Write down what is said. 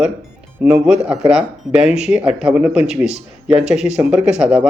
9011825825 यांच्याशी संपर्क साधावा.